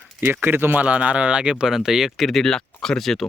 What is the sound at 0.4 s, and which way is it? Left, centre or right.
Speech, right.